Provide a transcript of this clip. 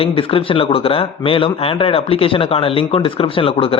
Link டிஸ்கிரிப்ஷனில் கொடுக்குறேன். மேலும் ஆண்ட்ராய்டு அப்ளிகேஷனுக்கான லிங்க்கும் டிஸ்கிரிப்ஷனில் கொடுக்குறேன்.